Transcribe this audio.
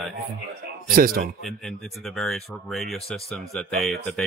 System. Into the various radio systems that they